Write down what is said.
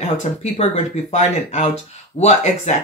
Out and people are going to be finding out what exactly.